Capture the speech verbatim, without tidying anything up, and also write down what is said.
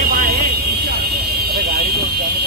अरे गाड़ी तो।